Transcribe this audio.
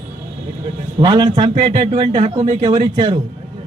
వాళ్ళని చంపేటటువంటి హక్కు మీకు ఎవరిచ్చారు?